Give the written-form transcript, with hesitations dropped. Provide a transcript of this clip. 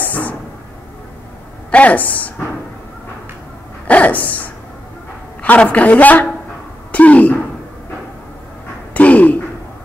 S, S. Xarafka xiga T, T.